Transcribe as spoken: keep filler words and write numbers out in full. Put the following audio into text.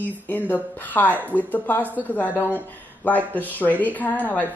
In the pot with the pasta because I don't like the shredded kind. I like